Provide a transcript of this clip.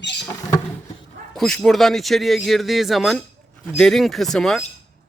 Kuş buradan içeriye girdiği zaman derin kısma.